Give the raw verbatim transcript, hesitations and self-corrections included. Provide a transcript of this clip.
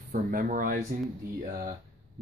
For memorizing the uh,